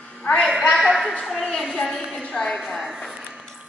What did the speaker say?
All right, back up to 20 and Jenny can try again.